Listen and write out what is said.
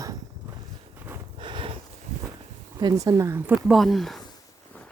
เป็นสนามฟุตบอล